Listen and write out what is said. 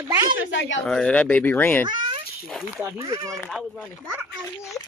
All right, that baby ran. He thought he was running. I was running.